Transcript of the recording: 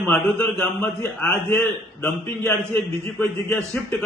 માઢોદર ગામમાંથી આ જે ડમ્પિંગ યાર્ડ છે એ બીજી કોઈ જગ્યાએ શિફ્ટ.